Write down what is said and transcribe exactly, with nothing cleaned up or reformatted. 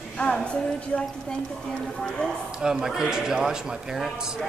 Um, so who would you like to thank at the end of all this? Uh, my coach Josh, my parents,